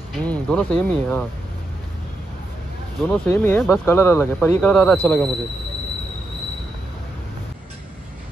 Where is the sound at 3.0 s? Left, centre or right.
Centre.